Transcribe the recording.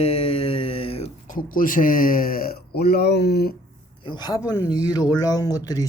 곳곳에 올라온 화분 위로 올라온 것들이.